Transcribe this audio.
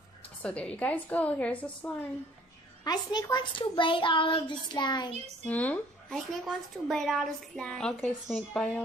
So there you guys go. Here's the slime. My snake wants to bite all of the slime. My snake wants to bite all the slime. Okay, snake, bite.